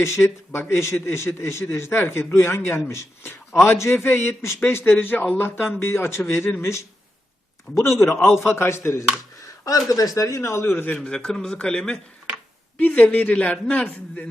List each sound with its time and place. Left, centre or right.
0.0 s a man's voice: left
10.9 s a man's voice: centre